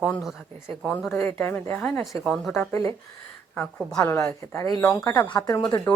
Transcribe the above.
গন্ধ থাকে, সে গন্ধটা এই টাইমে দেওয়া হয় না, সে গন্ধটা পেলে খুব ভালো লাগে খেতে। আর এই লঙ্কাটা ভাতের মধ্যে।